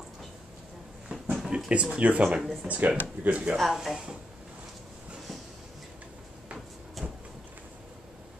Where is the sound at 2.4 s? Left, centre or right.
Centre.